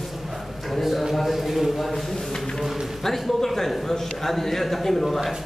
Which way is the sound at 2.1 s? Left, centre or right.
Centre.